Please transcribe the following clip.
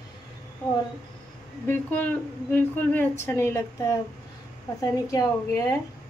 और बिल्कुल बिल्कुल भी अच्छा नहीं लगता है, पता नहीं क्या हो गया है।